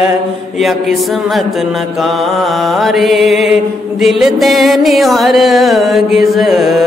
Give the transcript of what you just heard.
या किस्मत नकारे, दिल तैनी हरगिज़।